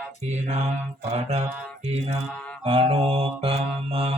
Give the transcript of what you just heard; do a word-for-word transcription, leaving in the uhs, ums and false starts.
ขินังปะทักขินังมโนกัมมัง.